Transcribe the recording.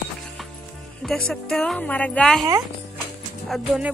देख सकते हो हमारा गाय है और दोनों।